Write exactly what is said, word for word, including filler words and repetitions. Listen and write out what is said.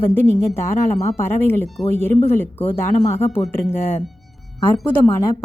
வந்து நீங்கள் தாராளமாக பறவைகளுக்கோ எறும்புகளுக்கோ தானமாக போட்டுருங்க. அற்புதமான.